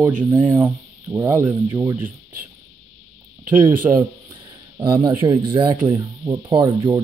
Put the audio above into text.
Georgia now, where I live in Georgia too, so I'm not sure exactly what part of Georgia.